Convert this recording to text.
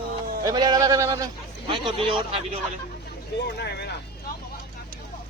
เฮ้ยไม่ได้ไม่ได้ไม่ได้ไม่กดวิดีโอถ่ายวิดีโอมาเลย กูว่ามันได้ไหมล่ะ